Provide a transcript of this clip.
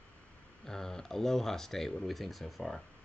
Aloha State, what do we think so far?